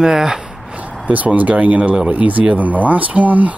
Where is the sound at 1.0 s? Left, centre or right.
Right.